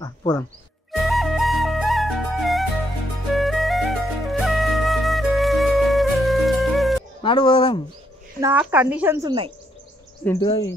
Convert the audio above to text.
పోదాం. నాడు పోదాం. నాకు కండిషన్స్ ఉన్నాయి. ఏంటివి?